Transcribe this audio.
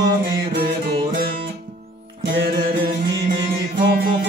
Mi, re, do, re. Re, re, re, mi, mi, mi, fa, fa, fa.